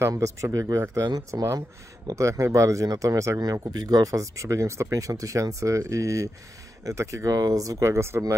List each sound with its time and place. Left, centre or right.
0.1 s speech: right
1.3 s speech: right